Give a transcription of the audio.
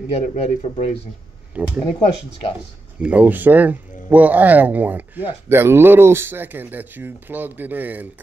And get it ready for brazing. Okay. Any questions, guys? No, sir. Well, I have one. Yes. That little second that you plugged it in,